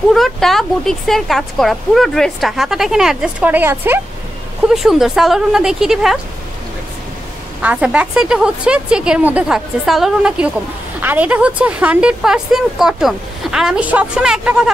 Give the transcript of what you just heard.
পুরোটা বুটিক্সের কাজ করা, পুরো ড্রেসটা। হাতাটা এখানে অ্যাডজাস্ট করাই আছে, খুবই সুন্দর। সালোয়ার ওড়না দেখিয়ে দি ভাইয়া। আচ্ছা, ব্যাক সাইডটা হচ্ছে চেকের মধ্যে থাকছে। সালোয়ার ওড়না কিরকম? আর এটা হচ্ছে 100% কটন। আর আমি সবসময় একটা কথা